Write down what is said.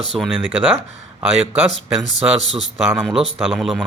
ఉన్నింది కదా, ఆ యొక్క స్పెన్సర్స్ స్థలంలో.